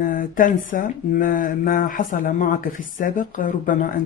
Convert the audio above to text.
تنسى ما حصل معك في السابق، ربما أن.